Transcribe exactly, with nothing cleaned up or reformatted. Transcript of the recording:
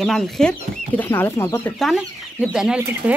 جماعة الخير كده إحنا علفنا البط بتاعنا، نبدا نعلف الفراخ.